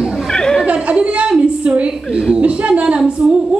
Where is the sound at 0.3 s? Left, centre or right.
Centre.